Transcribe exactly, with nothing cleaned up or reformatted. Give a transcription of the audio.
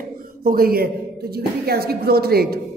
हो गई है। तो G D P क्या है? उसकी ग्रोथ रेट।